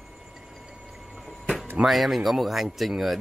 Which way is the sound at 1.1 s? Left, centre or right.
Centre.